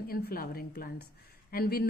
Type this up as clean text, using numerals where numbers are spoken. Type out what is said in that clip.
In flowering plants. And we